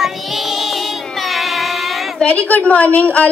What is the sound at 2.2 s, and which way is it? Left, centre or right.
A woman's voice, centre.